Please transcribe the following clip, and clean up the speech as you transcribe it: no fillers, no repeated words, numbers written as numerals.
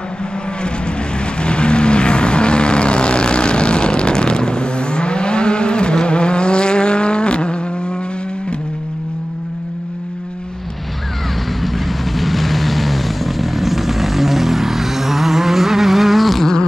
(no speech)